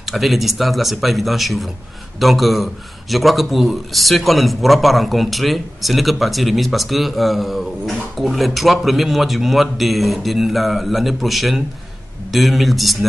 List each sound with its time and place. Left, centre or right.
0.0 s a man's voice: centre